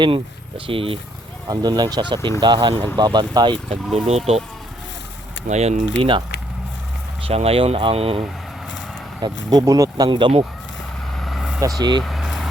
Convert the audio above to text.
Kasi andun lang siya sa tindahan, nagbabantay, nagluluto. Ngayon hindi na. Siya ngayon ang nagbubunot ng damo. Kasi